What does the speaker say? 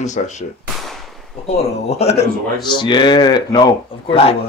That shit. Hold on, what? It was a white girl? Yeah, no. Of course it was.